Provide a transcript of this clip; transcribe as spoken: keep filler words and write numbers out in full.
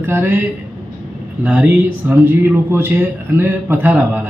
સરકારે લારી શ્રમજીવી લોકો છે અને પથારાવાળા.